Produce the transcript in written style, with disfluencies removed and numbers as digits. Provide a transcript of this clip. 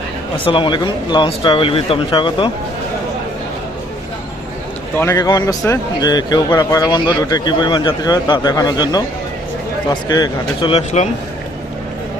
আসসালামু আলাইকুম, launch travel with আমি স্বাগত। তো অনেকে কমেন্ট করছে যে খেপুপাড়া পায়রাবন্দর রুটে কী পরিমাণ যাত্রী হয় তা দেখানোর জন্য। তো আজকে ঘাটে চলে আসলাম।